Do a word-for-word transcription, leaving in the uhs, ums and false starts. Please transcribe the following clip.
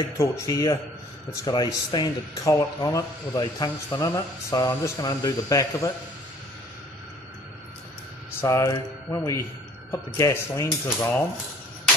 Torch here. It's got a standard collet on it with a tungsten in it, so I'm just going to undo the back of it. So when we put the gas lenses on,